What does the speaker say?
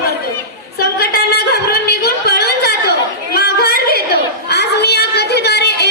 करतो. संकटांना घाबरून निघून पळून जातो, माघार घेतो. आज मी या कथेद्वारे.